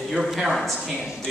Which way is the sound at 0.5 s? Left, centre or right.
Centre.